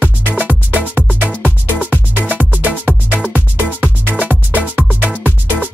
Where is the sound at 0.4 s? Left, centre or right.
Right.